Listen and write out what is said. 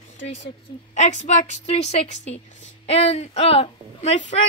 360. Xbox 360. And my friend.